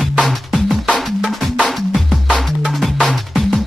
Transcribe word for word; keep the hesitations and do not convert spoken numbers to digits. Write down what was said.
(no speech)